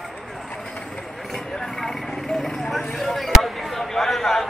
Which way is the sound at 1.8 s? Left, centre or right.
Centre.